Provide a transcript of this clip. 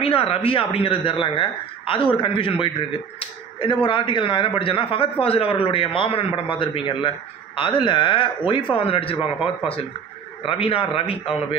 ரவீனா ரவியா அப்படிங்கிறது தெரிலங்க. அது ஒரு கன்ஃபியூஷன் போயிட்டு இருக்கு. என்ன ஒரு ஆர்டிக்கல் நான் என்ன படித்தேன்னா, ஃபகத் ஃபாசில் அவர்களுடைய மாமன்னன் படம் பார்த்துருப்பீங்கல்ல, அதில் ஒய்ஃபாக வந்து நடிச்சிருப்பாங்க ஃபகத் ஃபாசிலுக்கு, ரவீனா ரவி அவங்க பேர்.